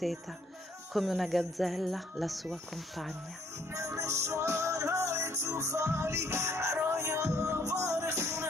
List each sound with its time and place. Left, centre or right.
0.9 s speech: centre
3.7 s music: right